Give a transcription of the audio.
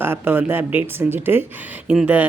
ஆப்பை வந்து அப்டேட் செஞ்சுட்டு இந்த